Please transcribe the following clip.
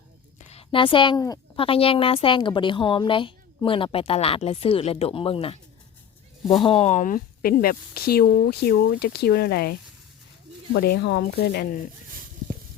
นาแซงผักกะแยงนาแซงก็บ่ได้หอมได้เมื่อน่ะไปตลาดแล้วซื้อแล้วดมเบิ่งน่ะ บ่หอมเป็นแบบคิ้วคิ้วจะคิ้วแนวใด บ่ได้หอมขึ้นอัน